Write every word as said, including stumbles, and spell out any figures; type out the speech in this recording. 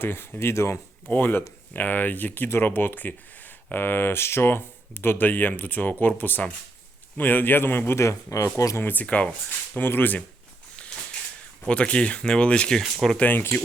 Відео, огляд, е, які доработки, е, що додаємо до цього корпуса. Ну, я, я думаю, буде е, кожному цікаво. Тому, друзі, отакий невеличкий коротенький.